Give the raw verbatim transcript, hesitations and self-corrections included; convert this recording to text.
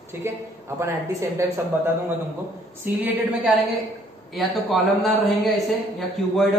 ठीक है, अपन at the same time सब बता दूंगा तुमको। सीलिएटेड में क्या रहेंगे, या तो कॉलमनार रहेंगे ऐसे या क्यूबॉइडल।